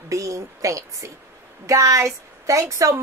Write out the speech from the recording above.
Being fancy. Guys, thanks so much.